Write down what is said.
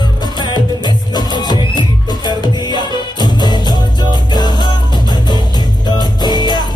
Madness ने मुझे ढीठ कर दिया, तूने जो जो कहा मैंने डिट्टो किया।